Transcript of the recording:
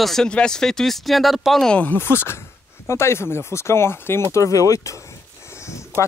Se eu não tivesse feito isso, tinha dado pau no Fusca. Então tá aí, família. O Fuscão, ó, tem motor V8.